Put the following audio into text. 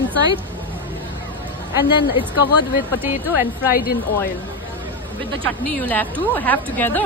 Inside, and then it's covered with potato and fried in oil. With the chutney you'll have to have together.